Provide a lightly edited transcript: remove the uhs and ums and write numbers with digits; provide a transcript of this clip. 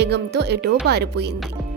వేగంతో ఎటో పారిపోయింది.